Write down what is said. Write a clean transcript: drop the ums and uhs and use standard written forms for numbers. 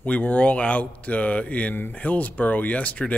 We were all out in Hillsborough yesterday.